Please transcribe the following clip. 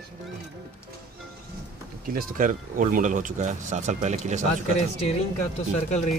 Keyless तो खैर old model हो चुका है, 7 साल पहले कीलेस आ चुका बात करें था। स्टीयरिंग का तो सर्कल।